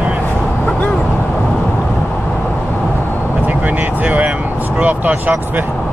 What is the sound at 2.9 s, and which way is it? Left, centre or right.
Vehicle, left.